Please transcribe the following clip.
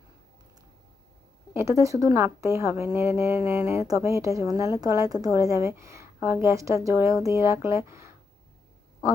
এটাতে শুধু নাড়তেই হবে, নেড়ে নেড়ে নেড়ে নেড়ে তবে এটা, নাহলে তলায় তো ধরে যাবে। আবার গ্যাসটা জোরেও দিয়ে রাখলে।